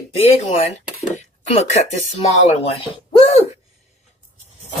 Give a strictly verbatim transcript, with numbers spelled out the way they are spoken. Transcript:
Big one. I'm gonna cut this smaller one. Woo!